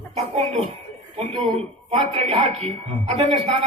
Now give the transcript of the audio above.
ತಕ್ಕೊಂಡು ಒಂದು ಪಾತ್ರೆಗೆ ಹಾಕಿ ಅದನ್ನೇ ಸ್ನಾನ.